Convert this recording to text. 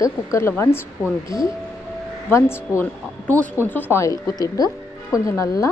குக்கரில் 1 spoon ghee, 1 spoon 2 spoons of oil குத்திட்டு கொஞ்சம் நல்லா.